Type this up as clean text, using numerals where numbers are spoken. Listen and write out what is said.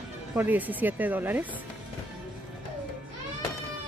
Por $17.